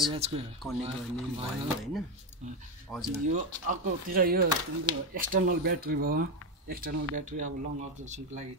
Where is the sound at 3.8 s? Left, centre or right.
Right.